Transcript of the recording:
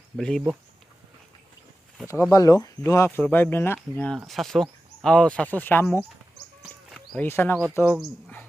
Balhibo. Ito kabalo, duha survive na na nya saso. Aw, saso shamo. Paisa na ko to.